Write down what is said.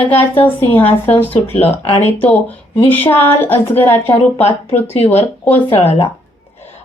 स्वर्गाचं सिंहासन सुटलं आणि तो विशाल अजगराच्या रूपात पृथ्वीवर कोसळला.